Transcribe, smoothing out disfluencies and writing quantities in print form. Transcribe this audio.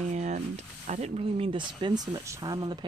And I didn't really mean to spend so much time on the